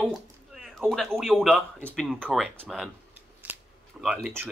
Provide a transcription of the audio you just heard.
All the order has been correct, man. Like literally.